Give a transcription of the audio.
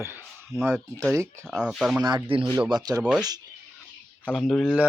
9 তারিখ, তার মানে 8 দিন হইল বাচ্চার বয়স। আলহামদুলিল্লাহ।